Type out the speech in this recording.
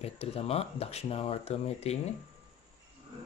පැත්තට තමා දක්ෂිණාවර්තව මේ තියෙන්නේ.